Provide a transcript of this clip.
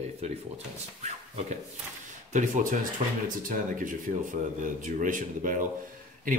34 turns. Okay, 34 turns, 20 minutes a turn. That gives you a feel for the duration of the battle. Anyway.